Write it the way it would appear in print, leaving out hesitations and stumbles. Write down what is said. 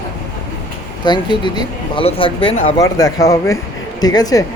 Thank you দিদি, ভালো থাকবেন, আবার দেখা হবে, ঠিক আছে?